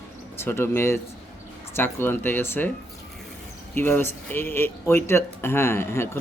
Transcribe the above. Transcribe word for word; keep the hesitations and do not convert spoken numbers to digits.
ছোট মেয়ে চাকু আনতে গেছে। কিভাবে ওইটা? হ্যাঁ হ্যাঁ।